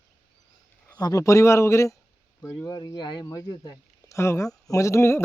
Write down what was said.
आपला परिवार वगैरे? परिवार हे आहे, मजेत आहे. हो का? म्हणजे तुम्ही.